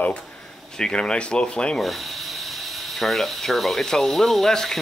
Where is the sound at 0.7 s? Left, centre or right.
Centre.